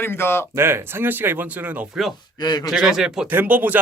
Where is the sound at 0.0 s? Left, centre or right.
Left.